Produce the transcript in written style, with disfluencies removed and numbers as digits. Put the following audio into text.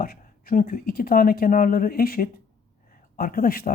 Çünkü iki tane kenarları eşit. Arkadaşlar.